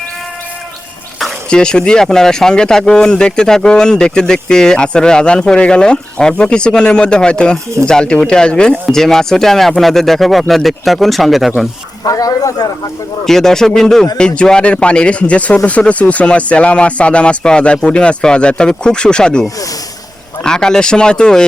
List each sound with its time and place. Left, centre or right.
1.5 s speech: centre
12.0 s speech: left
13.2 s speech: centre